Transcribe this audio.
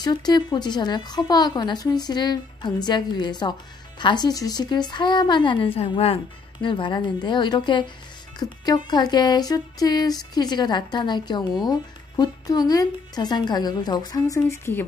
숏 포지션을 커버하거나 손실을 방지하기 위해서 다시 주식을 사야만 하는 상황을 말하는데요. 이렇게 급격하게 숏 스퀴즈가 나타날 경우 보통은 자산 가격을 더욱 상승시키게.